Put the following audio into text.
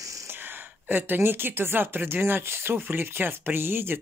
Это Никита завтра в 12 часов или в час приедет.